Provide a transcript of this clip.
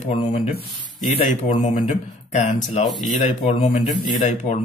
Momentum ഈ dipole momentum cancel ആവും. ഈ ഡൈപോൾ മൊമെന്റും ഈ ഡൈപോൾ.